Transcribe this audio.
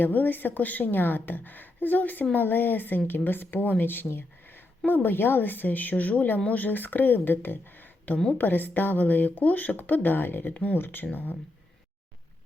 З'явилися кошенята, зовсім малесенькі, безпомічні. Ми боялися, що Жуля може їх скривдити, тому переставили її кошик подалі від Мурчиного.